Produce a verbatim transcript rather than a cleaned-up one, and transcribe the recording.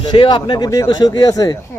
সেও আপনাকে বিয়ে করে সুখী আছে?